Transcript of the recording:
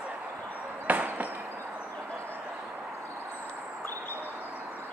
(no speech)